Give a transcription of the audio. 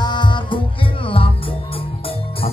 Ku ilang.